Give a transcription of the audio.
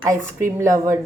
Ice cream lover.